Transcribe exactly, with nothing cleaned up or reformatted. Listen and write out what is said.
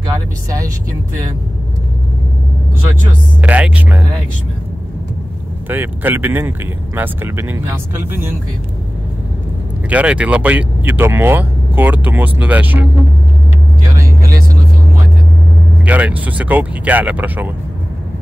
Galim išsiaiškinti žodžius. Reikšmę. Reikšmę. Taip, kalbininkai. Mes kalbininkai. Mes kalbininkai. Gerai, tai labai įdomu, kur tu mus nuveši. Gerai, galėsiu nufilmuoti. Gerai, susikaupk į kelią, prašau.